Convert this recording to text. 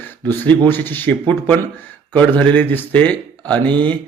दुसरी गोष्ट, याची शेपूट पण कट झालेली दिसते आणि.